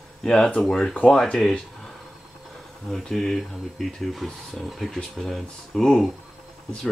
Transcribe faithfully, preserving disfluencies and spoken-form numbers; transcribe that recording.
Yeah, that's a word. Quantitate. O two, B two percent, pictures presents. Ooh, this is